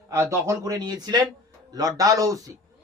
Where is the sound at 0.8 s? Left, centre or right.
Right.